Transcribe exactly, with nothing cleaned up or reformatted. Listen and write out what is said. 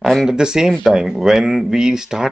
And at the same time, when we start